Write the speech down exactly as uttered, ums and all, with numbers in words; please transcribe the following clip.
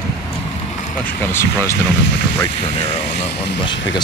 I'm actually kind of surprised they don't have like a right turn arrow on that one, but I guess.